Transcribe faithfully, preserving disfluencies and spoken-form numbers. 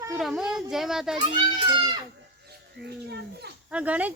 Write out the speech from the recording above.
તું રમો. જય માતાજી. હમ. અને ગણેશ.